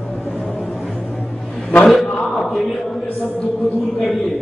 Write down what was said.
माने आप अकेले अपने सब दुख दूर कर लिए।